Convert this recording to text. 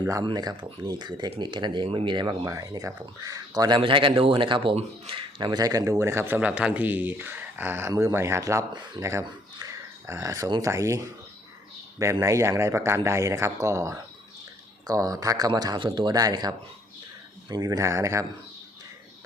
ล้ำนะครับผมนี่คือเทคนิคแค่นั้นเองไม่มีอะไรมากมายนะครับผมก่อนนำมาใช้กันดูนะครับผมนำมาใช้กันดูนะครับสำหรับท่านที่ มือใหม่หัดรับนะครับ สงสัย แบบไหนอย่างไรประการใดนะครับ ก็ทักเข้ามาถามส่วนตัวได้นะครับ ไม่มีปัญหานะครับ